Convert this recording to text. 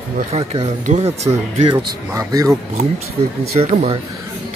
Dan ga ik door het wereldberoemd, wil ik niet zeggen, maar